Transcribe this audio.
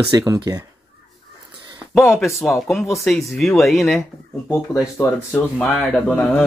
Eu sei como que é. Bom, pessoal, como vocês viram aí, né? Um pouco da história do seu Osmar, da dona